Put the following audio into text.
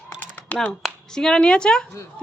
নাও, সিঙ্গারা নিয়েছো?